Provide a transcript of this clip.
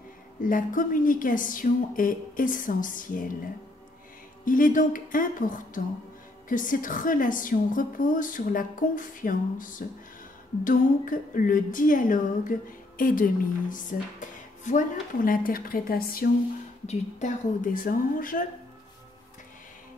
La communication est essentielle. Il est donc important que cette relation repose sur la confiance, donc le dialogue est de mise. Voilà pour l'interprétation du tarot des anges.